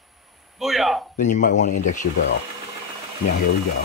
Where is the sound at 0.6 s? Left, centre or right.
Centre.